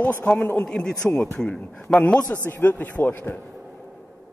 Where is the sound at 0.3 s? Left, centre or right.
Left.